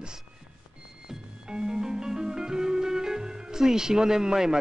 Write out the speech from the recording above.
です。つい4、5年前ま